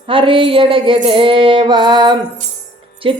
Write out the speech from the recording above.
ಹರಿಯೆಡೆಗೆ ದೇವ.